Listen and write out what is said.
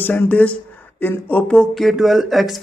In Oppo K12X.